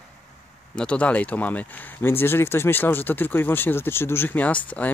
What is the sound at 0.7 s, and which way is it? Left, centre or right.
Speech, centre.